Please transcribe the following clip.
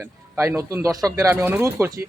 তাই নতুন দর্শকদের আমি অনুরোধ করছি।